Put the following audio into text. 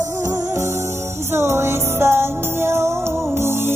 Rồi xa nhau.